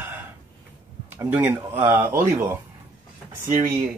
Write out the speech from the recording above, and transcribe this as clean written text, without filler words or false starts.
I'm doing an Olivo Serie.